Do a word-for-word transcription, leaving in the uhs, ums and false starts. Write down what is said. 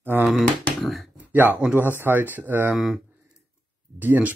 Ähm, ja, und du hast halt ähm, die entsprechende